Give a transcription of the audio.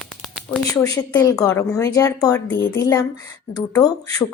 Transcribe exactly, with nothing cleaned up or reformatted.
ওই সর্ষের তেল গরম হয়ে যাওয়ার পর দিয়ে দিলাম দুটো শুকনো।